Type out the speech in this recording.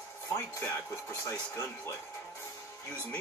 Fight back with precise gunplay. Use